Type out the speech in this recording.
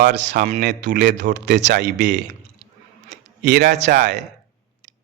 সামনে তুলে ধরতে চাইবে। এরা চায়।